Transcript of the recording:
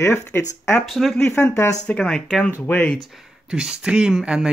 Rift. It's absolutely fantastic and I can't wait to stream and